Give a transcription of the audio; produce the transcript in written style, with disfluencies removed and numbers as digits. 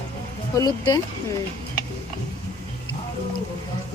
হলুদ দে।